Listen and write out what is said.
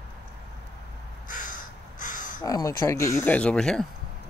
I'm going to try to get you guys over here.